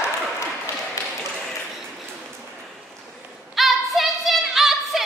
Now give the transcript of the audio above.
Attention, attention.